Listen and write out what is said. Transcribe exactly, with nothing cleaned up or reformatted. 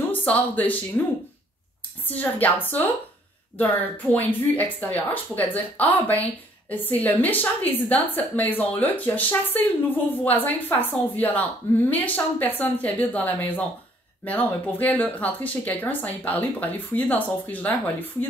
Nous, sort de chez nous. Si je regarde ça d'un point de vue extérieur, je pourrais dire, ah ben, c'est le méchant résident de cette maison-là qui a chassé le nouveau voisin de façon violente. Méchante personne qui habite dans la maison. Mais non, mais pour vrai, là, rentrer chez quelqu'un sans y parler pour aller fouiller dans son frigidaire ou aller fouiller